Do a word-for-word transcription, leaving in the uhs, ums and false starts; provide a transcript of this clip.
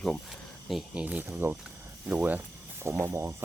ชมนี่นี่นี่ท่านผู้ชมดูนะผมมามอง